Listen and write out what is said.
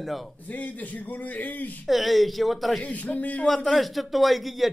زيد اش يقولوا يعيش؟ يعيش وطرش. يعيش الميلودي. وطرشت الطويقيه.